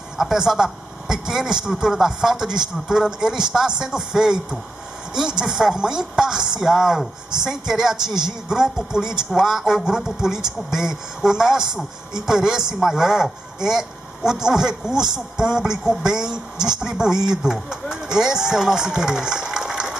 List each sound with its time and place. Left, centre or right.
0.2 s speech: centre